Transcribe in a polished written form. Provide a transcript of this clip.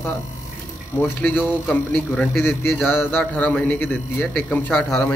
था। मोस्टली जो company warranty देती है ज़्यादा 18 महीने की देती है, टेकमशाह 18 महीने।